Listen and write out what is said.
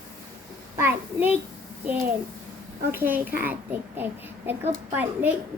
ปัดเลข7โอเคค่ะเด็กๆ แล้วก็ปัดเลข